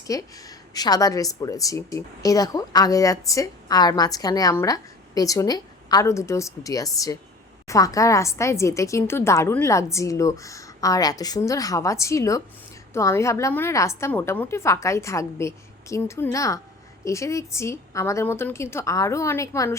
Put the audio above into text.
আজকে সাদা ড্রেস পরেছি। এই দেখো আগে যাচ্ছে, আর মাঝখানে আমরা, পেছনে আরও দুটো স্কুটি আসছে। ফাঁকা রাস্তায় যেতে কিন্তু দারুণ লাগছিল, আর এত সুন্দর হাওয়া ছিল। তো আমি ভাবলাম মনে হয় রাস্তা মোটামুটি ফাঁকাই থাকবে, কিন্তু না, এসে দেখছি আমাদের মতন কিন্তু আরও অনেক মানুষ।